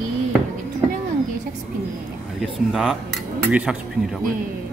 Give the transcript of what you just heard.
여기 투명한 게 shark's fin이에요. 알겠습니다. 이게 shark's fin이라고요? 네.